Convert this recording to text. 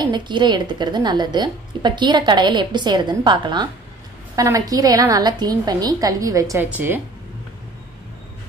இந்த கீரை எடுத்துக்கிறது நல்லது. இப்போ கீரை கடையில் எப்படி செய்கிறதுன்னு பார்க்கலாம். இப்போ நம்ம கீரையெல்லாம் நல்லா க்ளீன் பண்ணி கழுவி வச்சாச்சு.